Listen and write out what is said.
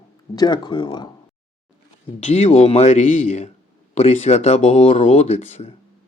Дякую вам. Діво Маріє, Пресвята Богородице,